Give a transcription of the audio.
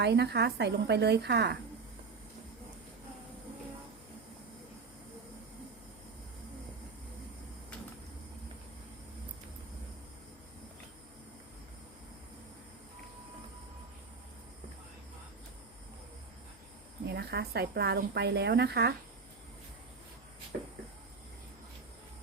นะคะ ใส่ลงไปเลยค่ะ นี่นะคะ ใส่ปลาลงไปแล้วนะคะ